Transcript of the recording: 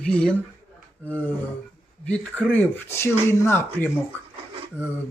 Він відкрив цілий напрямок.